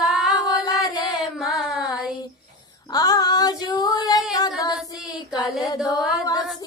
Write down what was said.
होला रे माई। आजू एकादशी कल द्वादशी।